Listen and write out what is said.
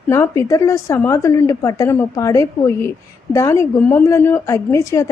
నా పితరుల సమాధులుండు పట్టణము పాడైపోయి దాని గుమ్మములను అగ్నిచేత.